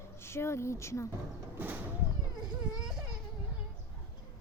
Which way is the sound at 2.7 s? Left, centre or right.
Centre.